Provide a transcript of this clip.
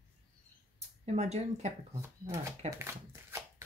Am I doing Capricorn? All right, Capricorn.